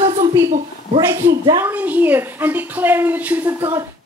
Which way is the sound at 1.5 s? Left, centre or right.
Centre.